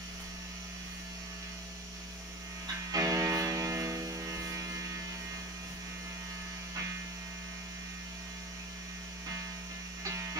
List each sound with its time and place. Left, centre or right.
2.9 s music: right